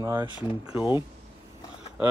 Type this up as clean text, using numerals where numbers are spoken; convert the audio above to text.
Nice and cool.